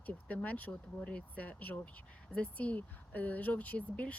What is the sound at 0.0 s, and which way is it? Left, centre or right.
Speech, left.